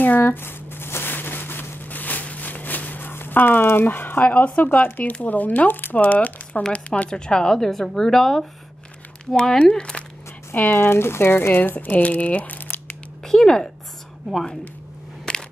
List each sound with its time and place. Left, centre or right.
0.0 s a sound: left
4.6 s speech: left
6.7 s speech: left
10.5 s speech: left
10.8 s speech: left
13.2 s speech: centre
15.3 s a sound: centre